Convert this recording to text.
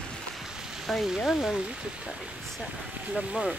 Ayan, nandito tayo sa La Mer.